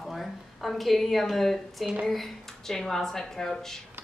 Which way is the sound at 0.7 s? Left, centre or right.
Centre.